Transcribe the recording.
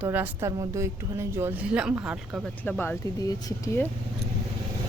তো রাস্তার মধ্যেও একটুখানি জল দিলাম, হালকা পাতলা বালতি দিয়ে ছিটিয়ে।